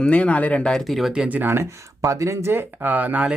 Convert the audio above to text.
1/4/2025-നാണ്. 15/4.